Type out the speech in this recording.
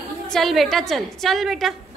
चल बेटा चल, चल बेटा।